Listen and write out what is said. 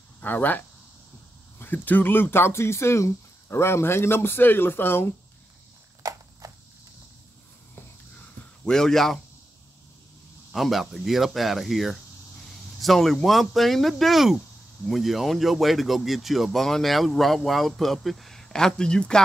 All right. Toodaloo. Talk to you soon. All right, I'm hanging up my cellular phone. Well, y'all, I'm about to get up out of here. It's only one thing to do when you're on your way to go get you a Von Alley Rottweiler puppy after you've caught.